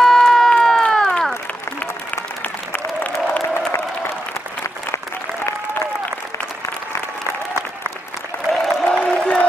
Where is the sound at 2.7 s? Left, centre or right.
Left.